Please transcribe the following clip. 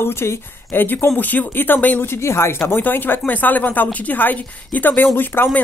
Loot aí de combustível e também loot de raid, tá bom? Então a gente vai começar a levantar loot de raid e também um loot pra aumentar.